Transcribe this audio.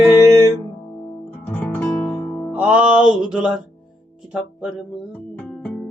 Aldılar kitaplarımı.